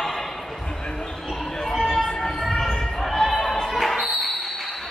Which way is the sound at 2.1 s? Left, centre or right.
Left.